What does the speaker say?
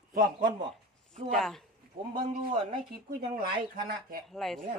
ซ้อมก่อนบ่คือว่า จ้ะ ผมเบิ่งอยู่ในคลิปคือยังหลายคณะแท้ หลาย